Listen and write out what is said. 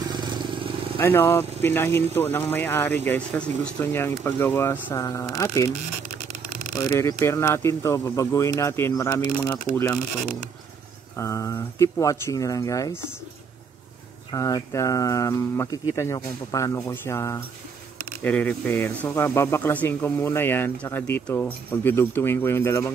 Ano, pinahinto ng may-ari guys kasi gusto niyang ipagawa sa atin. O i-repair natin to, babaguhin natin, maraming mga kulang. So keep watching na lang guys. At makikita nyo kung paano ko siya i-repair. So babaklasin ko muna yan, tsaka dito pagdudugtungin ko yung dalawang